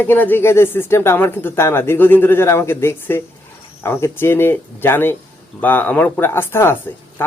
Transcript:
কিনা যে সিস্টেমটা আমার কিন্তু তা না। দীর্ঘদিন ধরে যারা আমাকে দেখছে, আমাকে চেনে, জানে বা আমার উপরে আস্থা আছে,